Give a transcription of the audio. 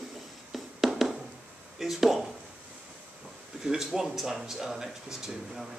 Is 1, because it's 1 times ln x plus 2 in our